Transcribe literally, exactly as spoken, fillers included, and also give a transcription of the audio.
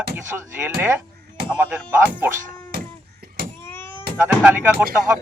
কিছু জেলে আমাদের বাদ পড়ছে, তাদের তালিকা করতে হবে।